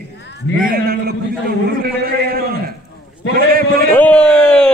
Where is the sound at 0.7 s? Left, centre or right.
Right.